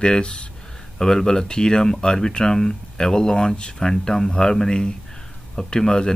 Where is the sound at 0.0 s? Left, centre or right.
Left.